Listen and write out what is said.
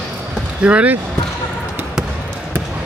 You ready?